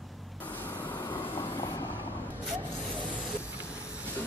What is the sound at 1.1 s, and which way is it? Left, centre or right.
Train, left.